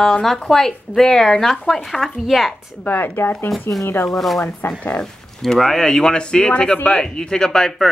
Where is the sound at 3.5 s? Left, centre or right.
Centre.